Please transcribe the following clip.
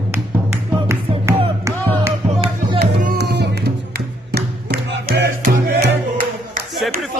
Vamos ser campeão! Jesus! Uma vez Flamengo! Sempre.